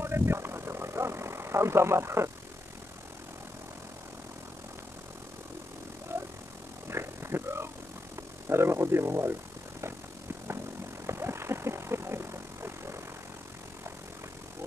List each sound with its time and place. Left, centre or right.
0.0 s vehicle: right
6.9 s a sound: right
8.5 s speech: right
11.1 s vehicle: right